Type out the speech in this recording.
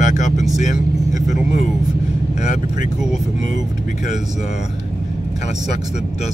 Back up and seeing if it'll move. And that'd be pretty cool if it moved, because kind of sucks that it doesn't.